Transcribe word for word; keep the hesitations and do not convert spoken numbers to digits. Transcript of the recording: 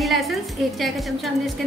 Essence एक चाय का चमचा हमने इसके।